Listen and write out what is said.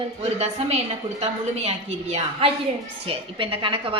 ஒரு தசம எண்ணை கொடுத்தா முழுமையாக்கிடுவியா? ஆக்கிறேன். சரி, இப்போ இந்த கணக்கை.